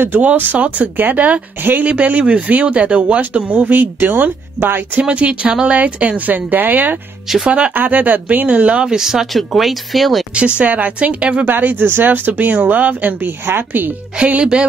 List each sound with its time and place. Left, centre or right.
0.4 s speech: right
5.0 s speech: right
7.4 s speech: right
7.7 s speech: right
8.5 s speech: right; by 10.2 s centre
10.3 s speech: right
11.4 s speech: right
14.1 s speech: right